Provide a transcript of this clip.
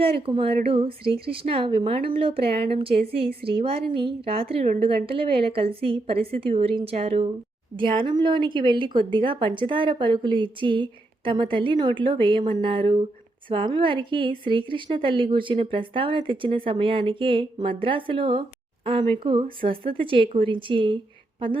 గారి కుమారుడు శ్రీకృష్ణ విమానంలో ప్రయాణం చేసి శ్రీవారిని రాత్రి 2 గంటల వేళ కలిసి పరిస్థితి వివరించారు. ధ్యానంలోనికి వెళ్ళి కొద్దిగా పంచదార పలుకులు ఇచ్చి తమ తల్లి నోట్లో వేయమన్నారు. స్వామివారికి శ్రీకృష్ణ తల్లి గూర్చిన ప్రస్తావన తెచ్చిన సమయానికే మద్రాసులో ఆమెకు స్వస్థత చేకూరించి.